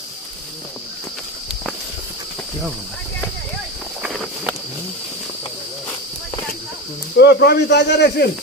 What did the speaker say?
ओ प्रमित eyes एकछिन।